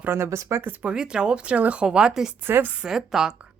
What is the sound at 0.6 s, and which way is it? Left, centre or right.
Speech, right.